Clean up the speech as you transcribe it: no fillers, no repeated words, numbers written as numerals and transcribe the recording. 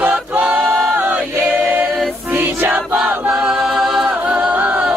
Твоє, свіча палає.